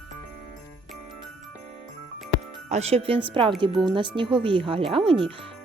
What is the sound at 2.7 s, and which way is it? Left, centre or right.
Speech, right.